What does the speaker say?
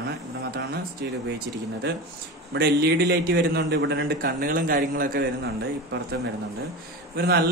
ഇവിടെ മാത്രമാണ് സ്റ്റീൽ ഉപയോഗിച്ചിരിക്കുന്നത്. ഇവിടെ LED light വരുന്നുണ്ട്. ഇവിടെ രണ്ട് കണ്ണുകളും കാര്യങ്ങളൊക്കെ വരുന്നുണ്ട്, ഇപ്പുറത്തും വരുന്നുണ്ട്. ഒരു നല്ല